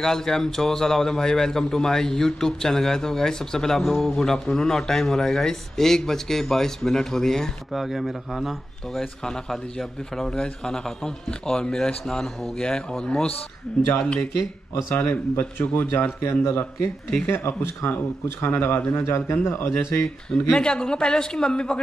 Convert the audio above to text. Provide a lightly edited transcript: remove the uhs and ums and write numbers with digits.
केम छो सलाम भाई, welcome to my YouTube channel guys. तो गाइस सबसे पहले आप लोगों को गुड आफ्टरनून और टाइम हो रहा है गाइस 1:22 हो रही है। यहाँ पे आ गया मेरा खाना, तो गाइस खाना खा लीजिए आप भी फटाफट। गाइस खाना खाता हूँ और मेरा स्नान हो गया है ऑलमोस्ट। जाल लेके और सारे बच्चों को जाल के अंदर रख के, ठीक है, और कुछ खाना लगा देना जाल के अंदर। और जैसे ही उनकी मैं क्या करूँगा, पहले उसकी मम्मी पकड़।